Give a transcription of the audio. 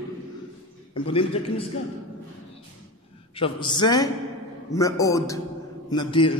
הם בונים את זה כמסגד. עכשיו, זה מאוד נדיר.